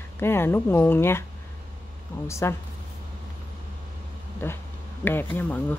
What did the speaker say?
Cái là nút nguồn nha, màu xanh. Đây, đẹp nha mọi người.